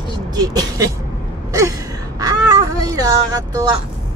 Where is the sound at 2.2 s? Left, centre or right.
Centre.